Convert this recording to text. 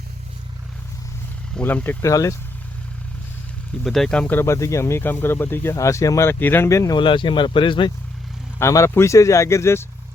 ઓલામ tractor હાલે છે. એ બધાય કામ કરવા થઈ ગયા, અમે કામ કરવા થઈ ગયા. આ છે અમારા કિરણબેન ને ઓલા છે અમારા પરેશભાઈ. આ અમારા ફૂઈ છે જે આગળ જશ.